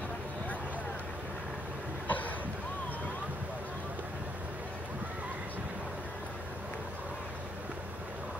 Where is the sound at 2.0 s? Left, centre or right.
Left.